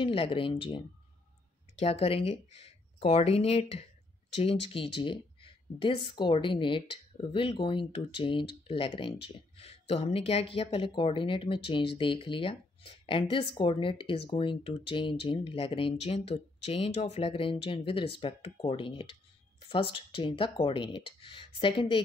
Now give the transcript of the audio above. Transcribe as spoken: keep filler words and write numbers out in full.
Lagrangian क्या करेंगे? Coordinate change कीजिए, this coordinate will going to change Lagrangian. तो हमने क्या किया, पहले कोऑर्डिनेट में चेंज देख लिया and this coordinate is going to change in Lagrangian. तो change of Lagrangian with respect to coordinate, first change the coordinate. Second.